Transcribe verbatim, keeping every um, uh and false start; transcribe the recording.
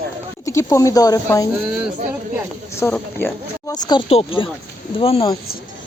Такі помідори файні. сорок п'ять. сорок п'ять. У вас картопля дванадцять.